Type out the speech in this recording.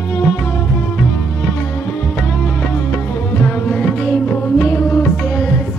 නමදිමු මියුසිල්.